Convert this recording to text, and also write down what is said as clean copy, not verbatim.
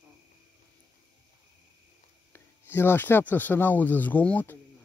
El așteaptă să n-audă zgomot.